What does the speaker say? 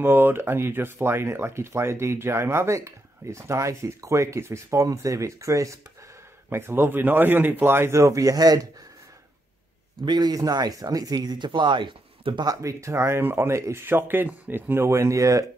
Mode and you're just flying it like you'd fly a DJI Mavic. It's nice, it's quick, it's responsive, it's crisp, makes a lovely noise when it flies over your head. Really is nice, and it's easy to fly. The battery time on it is shocking. It's nowhere near.